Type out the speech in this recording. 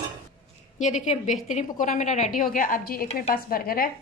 ये देखिए बेहतरीन पकौड़ा मेरा रेडी हो गया। अब जी एक मेरे पास बर्गर है।